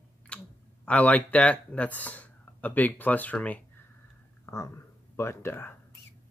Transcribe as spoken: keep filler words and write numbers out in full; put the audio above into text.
I like that. That's a big plus for me. Um, but uh,